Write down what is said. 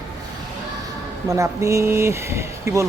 মানে আপনি কি বলবো।